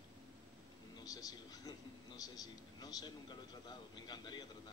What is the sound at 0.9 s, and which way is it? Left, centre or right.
A man's voice, centre.